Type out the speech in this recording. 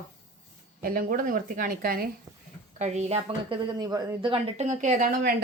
എല്ലാം കൂടെ നിവർത്തി കാണിക്കാൻ കഴിയില്ല. അപ്പം നിങ്ങൾക്ക് ഇത് കണ്ടിട്ട് നിങ്ങൾക്ക് ഏതാണോ വേണ്ടത്.